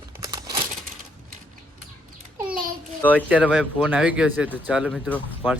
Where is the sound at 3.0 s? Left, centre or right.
Centre.